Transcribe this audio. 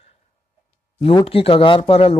लूट की कगार पर है।